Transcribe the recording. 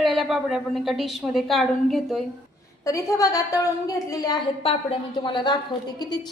तळलेल्या पापड्या आपण एका डिशमध्ये काढून घेतोय. तर इथे बघा, तळून घेतलेले आहेत पापड्या, मी तुम्हाला दाखवते किती.